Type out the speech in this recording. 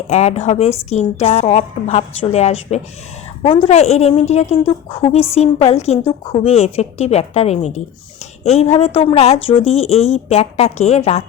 Add হবে, স্কিনটা soft ভাব চলে আসবে। বন্ধুরা, এই রেমেডিটা কিন্তু খুবই সিম্পল কিন্তু খুবই এফেক্টিভ একটা রেমেডি। এইভাবে তোমরা যদি এই প্যাকটাকে রাত